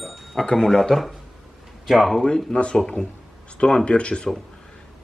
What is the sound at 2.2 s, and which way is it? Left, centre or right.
Speech, centre.